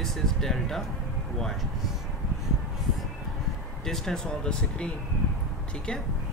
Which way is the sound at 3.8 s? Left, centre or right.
Centre.